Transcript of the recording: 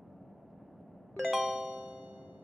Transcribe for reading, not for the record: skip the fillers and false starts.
(no speech)